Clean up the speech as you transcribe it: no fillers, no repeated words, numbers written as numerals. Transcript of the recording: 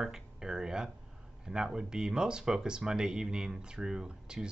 Area, and that would be most focused Monday evening through Tuesday.